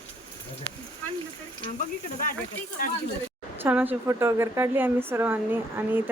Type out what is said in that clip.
छान असे फोटो वगैरे काढले आम्ही सर्वांनी आणि.